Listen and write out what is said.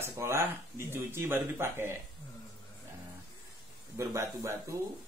Sekolah dicuci baru dipakai. Nah, berbatu-batu.